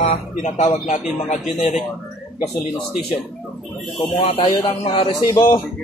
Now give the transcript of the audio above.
Tinatawag natin mga generic gasoline station. Kumuha tayo ng mga resibo.